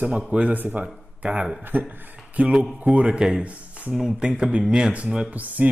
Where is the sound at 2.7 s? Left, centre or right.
Right.